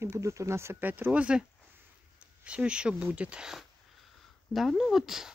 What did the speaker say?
И будут у нас опять розы. Все еще будет. Да, ну вот.